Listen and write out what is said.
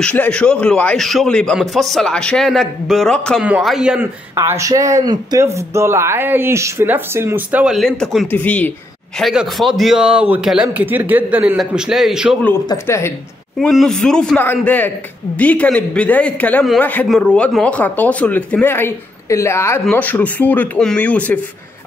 مش لاقي شغل وعايز شغل يبقى متفصل عشانك برقم معين عشان تفضل عايش في نفس المستوى اللي انت كنت فيه. حجج فاضية وكلام كتير جدا انك مش لاقي شغل وبتجتهد وان الظروف ما عندك. دي كانت بداية كلام واحد من رواد مواقع التواصل الاجتماعي اللي أعاد نشر صورة أم يوسف.